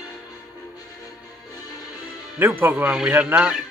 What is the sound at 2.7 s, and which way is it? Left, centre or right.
Speech, centre.